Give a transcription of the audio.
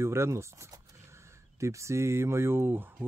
Vrednost. Ti psi imaju